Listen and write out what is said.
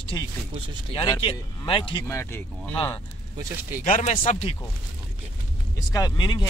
ठीक। यानी कि मैं ठीक हूँ। मैं ठीक हूँ। हाँ, घर में सब ठीक हो। इसका मीनिंग है।